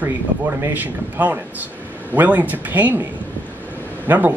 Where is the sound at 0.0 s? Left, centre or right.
Right.